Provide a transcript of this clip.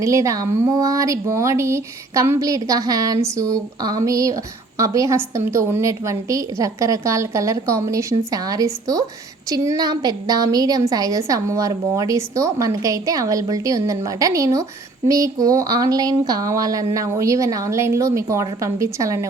లేదా అమ్మవారి బాడీ కంప్లీట్గా హ్యాండ్స్ ఆమె అభయహస్తంతో ఉన్నటువంటి రకరకాల కలర్ కాంబినేషన్ శారీస్తో చిన్న పెద్ద మీడియం సైజెస్ అమ్మవారి బాడీస్తో మనకైతే అవైలబిలిటీ ఉందన్నమాట. నేను మీకు ఆన్లైన్ కావాలన్నా, ఈవెన్ ఆన్లైన్లో మీకు ఆర్డర్ పంపించాలన్నా.